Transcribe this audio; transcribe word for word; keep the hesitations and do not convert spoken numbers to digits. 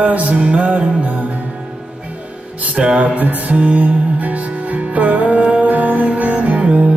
Doesn't matter now. Stop the tears burning in your eyes.